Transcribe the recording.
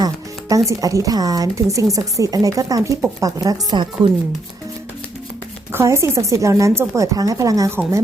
ตั้งจิตอธิษฐานถึงสิ่งศักดิ์สิทธิ์อันใดก็ตามที่ปกปักรักษาคุณ ขอให้สิ่งศักดิ์สิทธิ์เหล่านั้นจงเปิดทางให้พลังงานของแม่